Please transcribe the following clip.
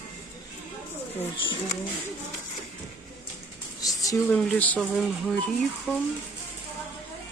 Печиво. З цілим лісовим горіхом.